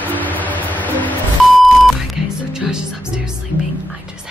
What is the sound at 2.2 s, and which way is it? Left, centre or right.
Music, centre.